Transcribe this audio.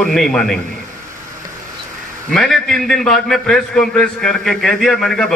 नहीं मानेंगे। मैंने 3 दिन बाद में प्रेस कॉन्फ्रेंस करके कह दिया, मैंने कहा।